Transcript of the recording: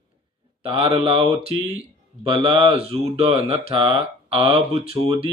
તારલાઓથી ભલા જુદો નથા આભ છોડી.